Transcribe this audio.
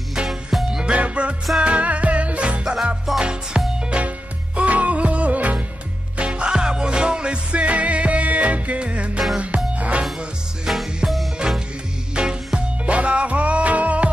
There were times that I thought, ooh, I was only sinking. I was sinking. But I